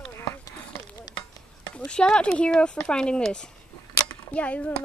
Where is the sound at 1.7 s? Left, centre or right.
Centre.